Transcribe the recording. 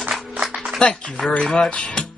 Thank you very much.